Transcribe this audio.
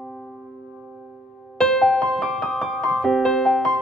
(no speech)